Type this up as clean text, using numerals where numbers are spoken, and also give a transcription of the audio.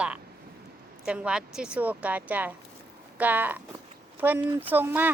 จังหวัดชิซูโอกะจ้ะ กะ เพิ่นส่งมา